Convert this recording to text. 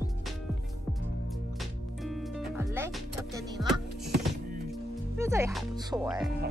好嘞，要给你了。觉得这里还不错哎。